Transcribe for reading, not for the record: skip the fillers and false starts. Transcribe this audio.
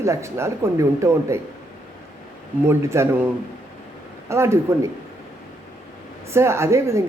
లక్షణాలు కొన్ని ఉంటూ ఉంటాయి, మొండితనం అలాంటివి కొన్ని. సో అదేవిధంగా.